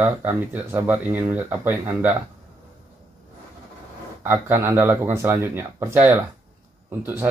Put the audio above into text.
Kami tidak sabar ingin melihat apa yang akan Anda lakukan selanjutnya. Percayalah, untuk